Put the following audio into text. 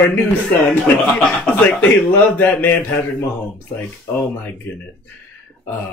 New son. It's like they love that man, Patrick Mahomes. Like, oh my goodness.